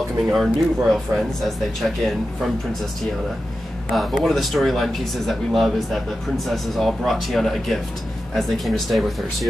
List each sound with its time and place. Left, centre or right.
0.3 s speech: centre
3.9 s speech: centre